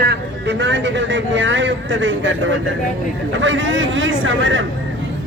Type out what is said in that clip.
ഡിമാൻഡുകളുടെ ന്യായയുക്തതയും കണ്ടുകൊണ്ട്. അപ്പൊ ഇത് ഈ സമരം.